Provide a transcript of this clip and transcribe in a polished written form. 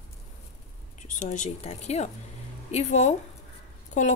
Deixa eu só ajeitar aqui, ó. E vou colocar.